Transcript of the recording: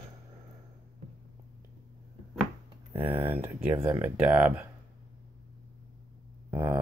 And give them a dab.